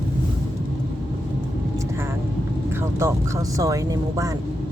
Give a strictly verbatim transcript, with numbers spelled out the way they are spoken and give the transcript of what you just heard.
ทางเข้าตอกเข้าซอยในหมู่บ้าน